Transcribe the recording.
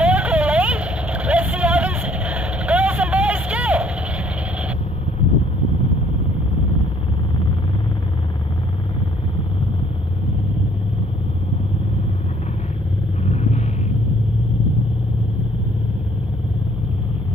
Miracle Lane. Let's see how these girls and boys do.